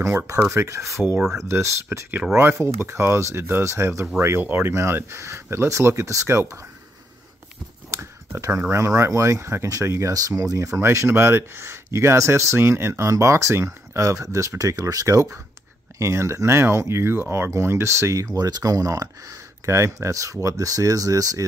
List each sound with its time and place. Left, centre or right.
0.5 s speech: right
4.4 s speech: right
7.9 s speech: right
10.1 s speech: right
10.8 s speech: right
13.1 s speech: right
14.6 s speech: right
18.2 s speech: right